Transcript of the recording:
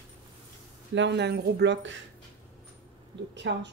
Là, on a un gros bloc de K.